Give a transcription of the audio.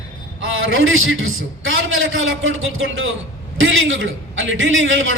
ಆ rowdy sheeters ಕಾಲ್ ಮೇಲೆ ಕಾಲ್ ಹಾಕೊಂಡು ಕುಂತ್ಕೊಂಡು ಡೀಲಿಂಗ್ಗಳು, ಅಲ್ಲಿ ಡೀಲಿಂಗ್ಗಳು.